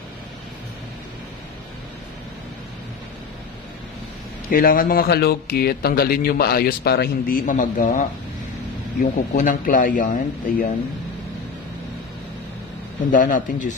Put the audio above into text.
Kailangan mga kalugit, tanggalin nyo maayos para hindi mamaga yung kuko ng client. Ayan. Tandaan natin, Diyos.